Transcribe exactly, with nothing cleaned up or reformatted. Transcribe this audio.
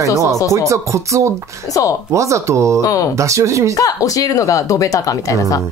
のは、こいつはコツをそう。わざと出し惜しみか、教えるのがドベタかみたいなさ。